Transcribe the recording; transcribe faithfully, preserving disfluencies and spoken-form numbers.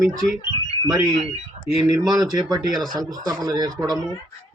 మరి ఈ నిర్మాణం చేపట్టి ఇలా శంకుస్థాపన చేసుకోవడము.